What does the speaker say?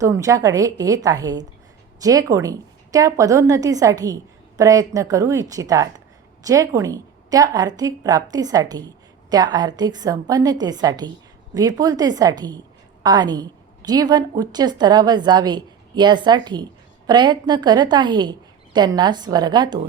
तुमच्याकडे येत आहेत. जे कोणी त्या पदोन्नतीसाठी प्रयत्न करू इच्छितात, जे कोणी त्या आर्थिक प्राप्तीसाठी, त्या आर्थिक संपन्नतेसाठी, विपुलतेसाठी आणि जीवन उच्च स्तरावर जावे यासाठी प्रयत्न करत आहे, त्यांना स्वर्गातून.